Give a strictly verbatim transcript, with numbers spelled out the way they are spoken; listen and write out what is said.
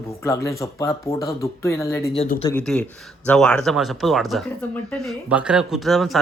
भूक लागली आणि शप्पा, पोट असं दुखतोय ना, लय डेंजर दुखतं किती. जा वाढ जा, मला शप्पथ वाढ जा. बकऱ्याचं मटण आहे. बकऱ्या कुत्र्या पण.